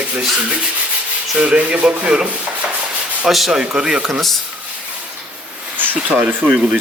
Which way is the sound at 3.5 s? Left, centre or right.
Centre.